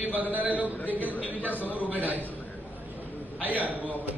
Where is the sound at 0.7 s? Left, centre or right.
Left.